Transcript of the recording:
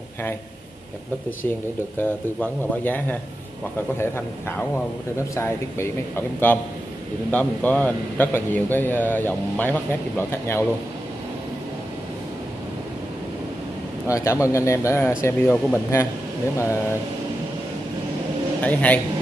2 gặp Mr. Siên để được tư vấn và báo giá ha, hoặc là có thể tham khảo trên website thiết bị máy khẩu.com. Thì trên đó mình có rất là nhiều cái dòng máy phát mép kim loại khác nhau luôn. Rồi, cảm ơn anh em đã xem video của mình ha. Nếu mà thấy hay.